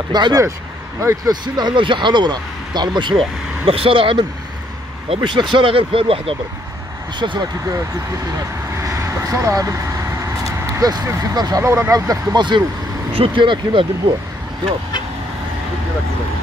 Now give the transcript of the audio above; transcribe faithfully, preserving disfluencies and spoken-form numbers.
معليش هاي ثلاث سنين نرجعها لورا تاع المشروع، الخسارة عمل أو مش الخسارة غير في الوحدة برك، الشجرة كيف كيف كيف الخسارة عمل ثلاث سنين نزيد نرجع لورا نعاود نخدم zéro. شو ال terrain كيما قلبوه، شوف شو ال terrain كيما.